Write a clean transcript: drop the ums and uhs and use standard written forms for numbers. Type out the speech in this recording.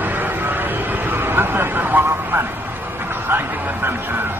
This has been one of many exciting adventures.